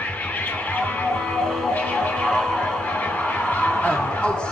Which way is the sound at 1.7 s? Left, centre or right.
Left.